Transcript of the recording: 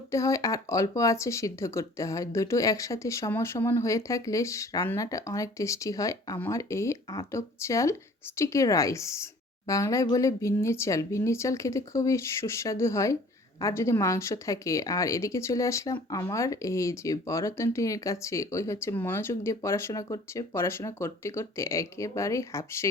করতে হয় আর অল্প আছে সিদ্ধ করতে হয়। দুটো একসাথে সমান সমান হয়ে থাকলে রান্নাটা অনেক টেস্টি হয়। আমার এই আতপ চাল স্টিকি রাইস, বাংলায় বলে ভিন্নি চাল। ভিন্নি চাল খেতে খুবই সুস্বাদু হয় আর যদি মাংস থাকে। আর এদিকে চলে আসলাম আমার এই যে বড় টুনটুনির কাছে, ওই হচ্ছে মনোযোগ দিয়ে পড়াশোনা করছে। পড়াশোনা করতে করতে একেবারেই হাঁপসে।